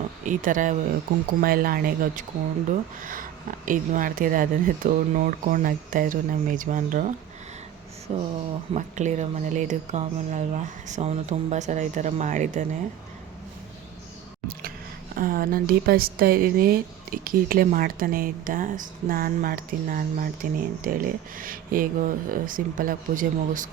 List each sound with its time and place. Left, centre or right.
0.3 s a woman's voice: right
8.1 s speech: right
15.1 s a woman's voice: right